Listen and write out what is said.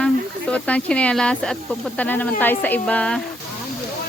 Suot ng tsinelas at pupunta na naman tayo sa iba.